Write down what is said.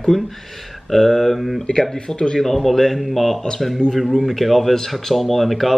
Koen. Ik heb die foto's hier nog allemaal liggen, maar als mijn movie room een keer af is, ga ik ze allemaal in de kader.